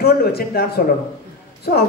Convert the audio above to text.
வச்சுன்னு தான் சொல்லணும். ஸோ.